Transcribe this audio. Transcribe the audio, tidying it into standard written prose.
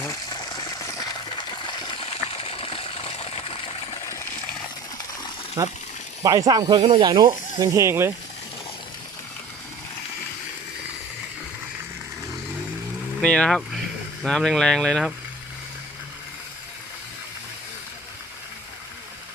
นัดบ่าย 3 ครึ่งกันเนาะยายเนาะ ยังแห้งเลย นี่นะครับ น้ำแรงๆ เลยนะครับ